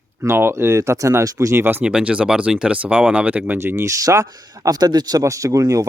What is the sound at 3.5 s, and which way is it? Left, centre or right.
Speech, right.